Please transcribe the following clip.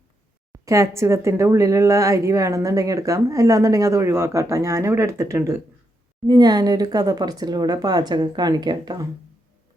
കാപ്സിക്കത്തിന്റെ ഉള്ളിലുള്ള അരി വേണമെന്നുണ്ടെങ്കിൽ എടുക്കാം, അല്ലാന്നുണ്ടെങ്കിൽ അത് ഒഴിവാക്കാം കേട്ടോ. ഞാനിവിടെ എടുത്തിട്ടുണ്ട്. ഇനി ഞാനൊരു കഥ പറച്ചിലൂടെ പാചകം കാണിക്കാം കേട്ടോ.